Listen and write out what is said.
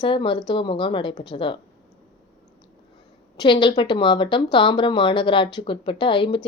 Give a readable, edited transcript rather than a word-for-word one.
மருத்துவ முகாம் நடைபெற்றது. செங்கல்பட்டு மாவட்டம் தாம்பரம் மாநகராட்சிக்குட்பட்ட 50.